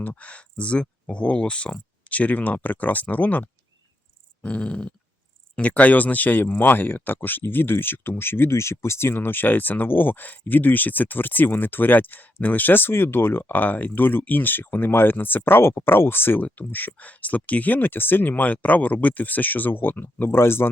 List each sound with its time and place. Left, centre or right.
0.0 s speech: left